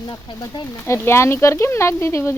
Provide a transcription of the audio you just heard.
એટલે આની કર કેમ નાખ દીધી બધી?